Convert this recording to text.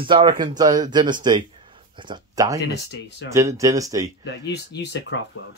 Szarekhan Dynasty. Dynasty, sorry. Dynasty. No, you said Craftworld.